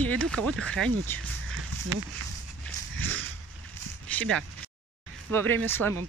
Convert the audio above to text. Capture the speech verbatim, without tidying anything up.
Я иду кого-то хранить. Ну, себя. Во время слэма.